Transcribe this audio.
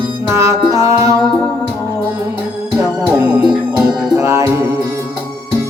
หนาวลมจะห่มอกใคร